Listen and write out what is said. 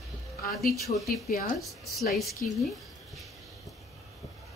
आधी छोटी प्याज स्लाइस की हुई।